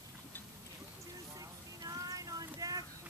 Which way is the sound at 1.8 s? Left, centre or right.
Right.